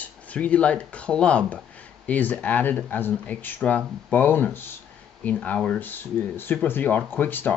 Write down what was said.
3Delight Club is added as an extra bonus in our Super 3 Art Quick Start.